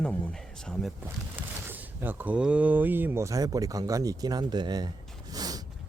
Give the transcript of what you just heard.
나무네. 사매벌. 야, 거의 뭐 사매벌이 간간히 있긴 한데.